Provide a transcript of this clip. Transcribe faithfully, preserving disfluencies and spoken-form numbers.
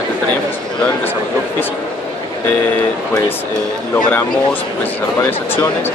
Secretaría de Infraestructura del Desarrollo Físico, eh, pues eh, logramos precisar varias acciones.